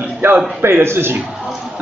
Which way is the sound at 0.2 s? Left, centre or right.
Right.